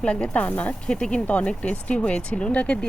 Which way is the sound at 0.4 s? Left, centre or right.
Left.